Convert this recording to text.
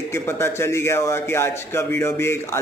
के पता चल ही गया होगा कि आज का वीडियो भी एक।